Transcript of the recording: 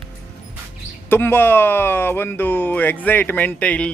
ತುಂಬ ಒಂದು ಎಕ್ಸೈಟ್ಮೆಂಟ್ ಇಲ್ಲಿ.